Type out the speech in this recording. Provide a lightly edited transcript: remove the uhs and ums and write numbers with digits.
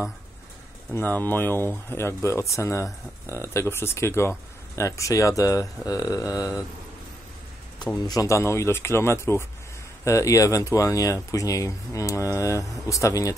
na moją jakby ocenę tego wszystkiego, jak przejadę tą żądaną ilość kilometrów i ewentualnie później ustawienie.